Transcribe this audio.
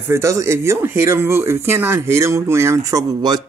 If you don't hate a movie, if you can't not hate a movie when you're having trouble